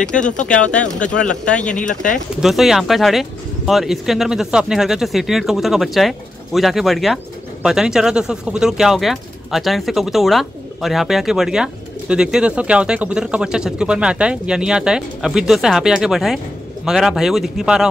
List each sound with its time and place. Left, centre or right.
0.0 s speech: centre
1.8 s speech: left
2.4 s speech: centre